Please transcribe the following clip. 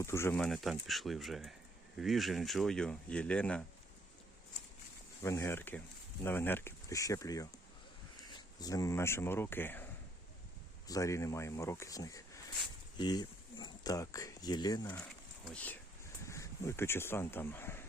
Тут уже в мене там пішли вже Віжен, Джою, Єлена, венгерки. На венгерки прищеплюю. З ними менше мороки. Взагалі немає мороки з них. І так, Єлена, ось. Ну і Печесан там.